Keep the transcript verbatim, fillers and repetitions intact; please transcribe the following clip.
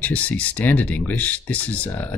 H S C Standard English, this is a